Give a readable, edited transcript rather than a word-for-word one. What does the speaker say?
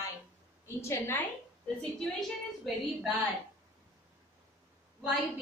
In Chennai, the situation is very bad. Why?